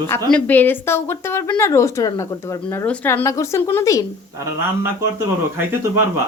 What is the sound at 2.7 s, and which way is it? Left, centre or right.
Speech, left.